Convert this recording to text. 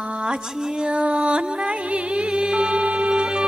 Chiều nay.